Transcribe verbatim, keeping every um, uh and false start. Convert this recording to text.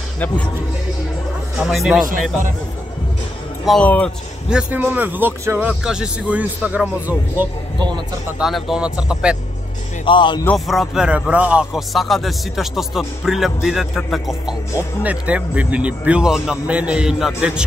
Не пушам. Ама и не ми смета. Слава, брат. Ние снимаме влог, че брат, кажи си го Инстаграмот за влог. Долна црта Данев, долна црта пет. А, нов рапер е, бра, ако сакате сите што сте од Прилеп да идете да го фалопнете, би ми ни било на мене и на дечко.